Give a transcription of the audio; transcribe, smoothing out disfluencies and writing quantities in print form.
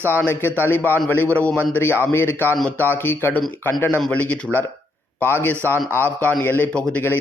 பாகிஸ்தானுக்கு தலிபான் வெளியுறவு மந்திரி அமீர் கான் முத்தாகி கடும் கண்டனம் வெளியிட்டுள்ளார். பாகிஸ்தான் ஆப்கான் எல்லைப் பகுதிகளை